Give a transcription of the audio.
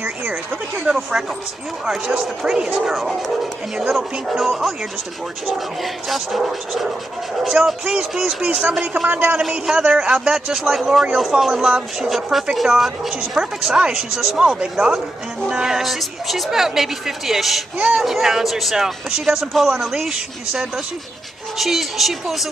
Your ears. Look at your little freckles. You are just the prettiest girl. And your little pink nose. Oh, you're just a gorgeous girl. Just a gorgeous girl. So please, please, please, somebody come on down to meet Heather. I'll bet just like Laura, you'll fall in love. She's a perfect dog. She's a perfect size. She's a small, big dog. And yeah, she's about maybe 50-ish. Yeah, 50 pounds or so. But she doesn't pull on a leash, you said, does she? She pulls a